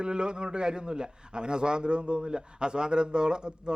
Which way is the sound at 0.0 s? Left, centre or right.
Right.